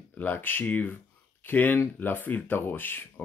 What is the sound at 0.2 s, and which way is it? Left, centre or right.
Speech, left.